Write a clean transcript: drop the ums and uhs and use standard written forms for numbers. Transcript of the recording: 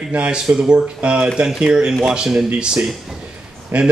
Recognized for the work done here in Washington, D.C. And